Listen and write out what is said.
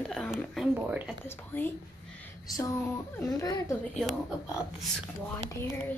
I'm bored at this point. So, remember the video about the squad dares?